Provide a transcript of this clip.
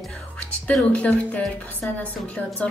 Өчигдөр өглөө бид хоёр Пусанаас өглөө.